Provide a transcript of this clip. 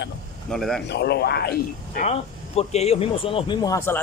No le dan. No lo hay. ¿Ah? Porque ellos mismos son los mismos asalariados.